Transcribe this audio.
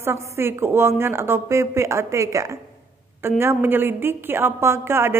Transaksi Keuangan atau PPATK tengah menyelidiki apakah ada